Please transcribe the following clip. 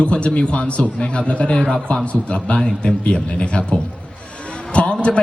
ทุกคนจะมีความสุขนะครับ แล้วก็ได้รับความสุขกลับบ้านอย่างเต็มเปี่ยมเลยนะครับผม พร้อมจะไป